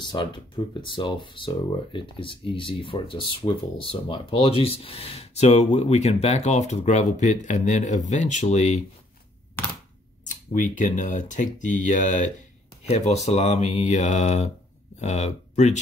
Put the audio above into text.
Decided to poop itself, so it is easy for it to swivel, so my apologies. So we can back off to the gravel pit, and then eventually we can take the Hevosalmi bridge.